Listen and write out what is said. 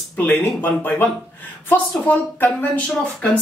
Explaining one by one. First of all, Convention of